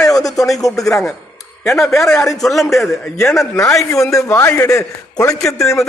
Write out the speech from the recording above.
வந்து துணை கூப்பிட்டுக்கிறாங்க. ஏன்னா வேற யாரையும் சொல்ல முடியாது. ஏன்னா நாய்க்கு வந்து வாய் குலைக்க தெரியுமே.